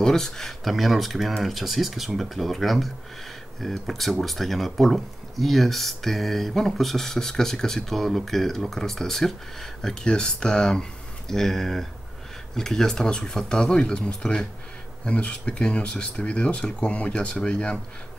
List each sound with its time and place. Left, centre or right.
0.0 s speech: centre